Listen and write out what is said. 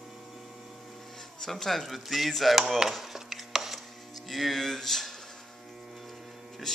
Sometimes with these I will just